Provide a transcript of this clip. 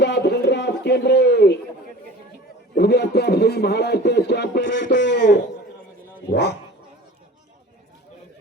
धनराज केंद्रे उद्याचा भाई महाराष्ट्र चॅम्पियन होतो. वा.